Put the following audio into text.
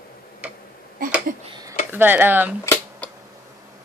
But.